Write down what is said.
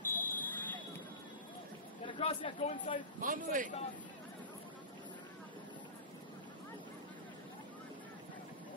Get across, yeah, go inside. On the way.